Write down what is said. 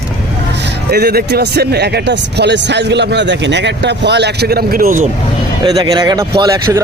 এই যে দেখতে পাচ্ছেন এক একটা ফলের সাইজগুলো আপনারা দেখেন, এক একটা ফল 100 গ্রাম করে ওজন। এই দেখেন এক একটা ফল 100 গ্রাম।